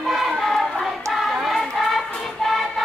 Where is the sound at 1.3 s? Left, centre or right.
Centre.